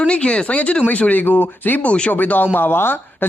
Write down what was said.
နိခင်ဆိုင်ကယ်ချစ်သူမိတ်ဆွေတွေကိုဈေးပိုလျှော့ပေးသွားအောင်ပါပါ။ ဒါ